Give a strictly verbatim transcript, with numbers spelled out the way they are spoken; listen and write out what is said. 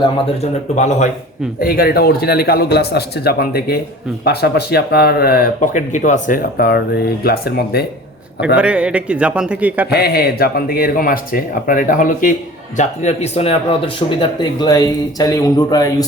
আমাদের জন্য একটু ভালো হয়। এই গাড়িটা অরিজিনালি কালো গ্লাস আসছে জাপান থেকে। পাশাপাশি আপনার পকেট গেটও আছে আপনার এই গ্লাসের মধ্যে। আপনার- একবারে এটা কি জাপান থেকেই কাটা? হ্যাঁ হ্যাঁ, জাপান থেকে এরকম আসছে। আপনার এটা হলো কি, যাত্রীরা পিছনে আপনার ওদের সুবিধার্থে গ্লা- এই চাইলে উইন্ডোটা ইউজ।